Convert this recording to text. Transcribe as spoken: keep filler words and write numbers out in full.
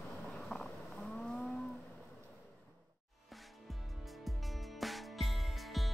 はあ。